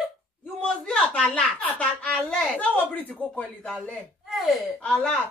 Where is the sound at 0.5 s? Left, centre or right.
Centre.